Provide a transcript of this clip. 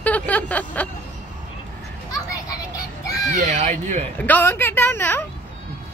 Yeah, I knew it. Go on, get down now.